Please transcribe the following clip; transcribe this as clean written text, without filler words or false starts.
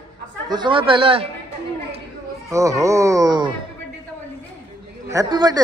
कुछ समय पहले आए। ओहो, हैप्पी बर्थडे।